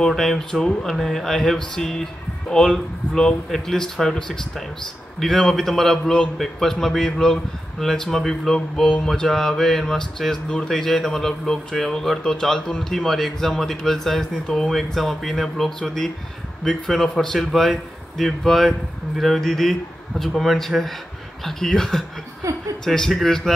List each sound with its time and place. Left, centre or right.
0.0 s speech: centre
22.4 s chuckle: right
22.8 s speech: centre